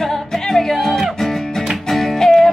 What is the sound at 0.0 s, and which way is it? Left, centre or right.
Music, centre.